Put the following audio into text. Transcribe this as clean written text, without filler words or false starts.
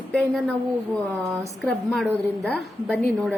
ಸಿಪ್ಪೆಯಿಂದ ನಾವು ಸ್ಕ್ರಬ್ ಮಾಡೋದ್ರಿಂದ ಬನ್ನಿ ನೋಡೋಣ.